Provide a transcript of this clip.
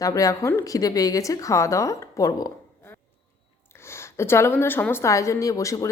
তারপরে এখন খিদে পেয়ে গেছে, খাওয়া দাওয়ার পর্ব। তো চলো বন্ধুরা, সমস্ত আয়োজন নিয়ে বসে পড়ে।